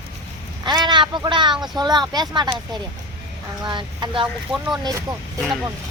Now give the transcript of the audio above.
ஆனால் நான் அப்போ கூட அவங்க சொல்லுவாங்க, பேச மாட்டாங்க. சரி, அவங்க அந்த அவங்க பொண்ணு ஒன்று இருக்கும், சின்ன பொண்ணு.